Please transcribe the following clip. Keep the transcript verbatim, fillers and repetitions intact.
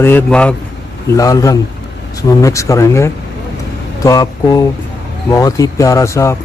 एक भाग लाल रंग इसमें मिक्स करेंगे तो आपको बहुत ही प्यारा सा।